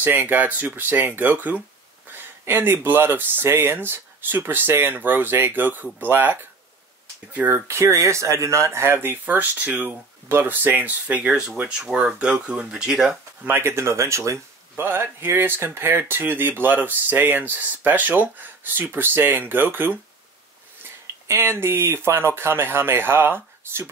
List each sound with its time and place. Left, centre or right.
0.0 s speech: right
11.8 s speech: centre
13.4 s speech: right